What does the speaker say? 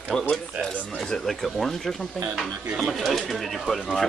What is that? Is it like an orange or something? How much ice cream did you put in the last?